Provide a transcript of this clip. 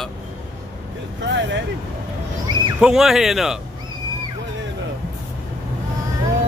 Just try it, Eddie. Put one hand up. One hand up.